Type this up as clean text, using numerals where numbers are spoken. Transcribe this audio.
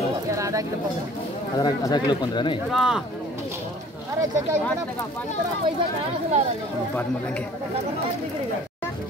आधा किलो 15 नहीं? अरे चाचा, इतना पैसा कहाँ से ला रहे हैं? बाद में लेंगे।